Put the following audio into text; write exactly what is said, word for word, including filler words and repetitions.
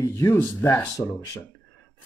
Use that solution.